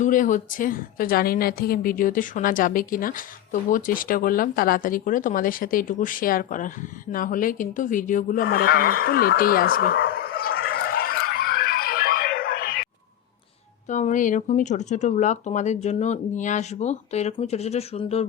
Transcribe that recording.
দূরে হচ্ছে, তো জানি না এর থেকে ভিডিওতে শোনা যাবে কি না, তবুও চেষ্টা করলাম তাড়াতাড়ি করে তোমাদের সাথে এটুকু শেয়ার করার, না হলে কিন্তু ভিডিওগুলো আমার এখন একটু লেটেই আসবে। তো আমরা এরকমই ছোটো ছোটো ব্লগ তোমাদের জন্য নিয়ে আসবো। তো এরকমই ছোটো ছোটো সুন্দর।